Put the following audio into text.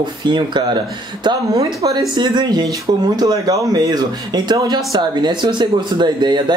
Fofinho, cara. Tá muito parecido, hein, gente? Ficou muito legal mesmo. Então já sabe, né? Se você gostou da ideia, dá